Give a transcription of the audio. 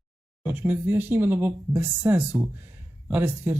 Usiądźmy, wyjaśnijmy, no bo bez sensu. Ale stwierdziłem,